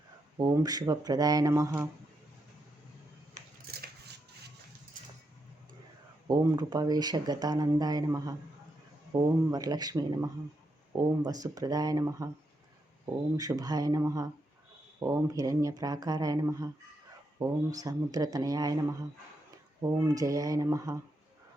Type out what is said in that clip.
ఓం శుభప్రదాయ నమః. ఓం నృపవేషగతానందాయ నమః. ఓం వరలక్ష్మీ నమః. ఓం వసుప్రదాయ నమః. ఓం శుభాయ నమః. ఓం హిరణ్యప్రాకారాయ నమః. ఓం సముద్రతనయాయ నమః. ఓం జయాయ నమః.